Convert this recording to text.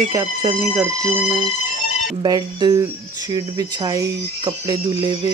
Capture नहीं करती हूँ मैं। बेड शीट बिछाई, कपड़े धुले हुए।